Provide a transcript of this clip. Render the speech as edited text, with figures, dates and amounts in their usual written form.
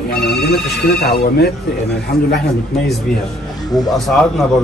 يعني عندنا تشكيله عوامات، يعني الحمد لله إحنا بنتميز بيها وباسعارنا برضه.